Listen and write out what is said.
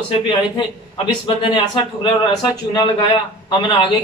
पे आए थे। अब इस बंदे ने ऐसा ठुकरा और ऐसा चूना लगाया, हमने आगे।